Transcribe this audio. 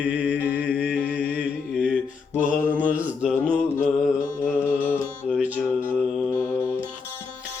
Bu halımızdan olacak.